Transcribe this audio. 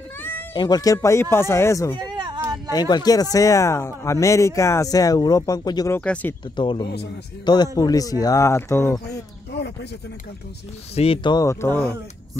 En cualquier país pasa eso. En cualquier, sea América, sea Europa, yo creo que así todo lo mismo. Todo es publicidad, todo. Todos los países tienen cantoncitos. Sí, todo, todo.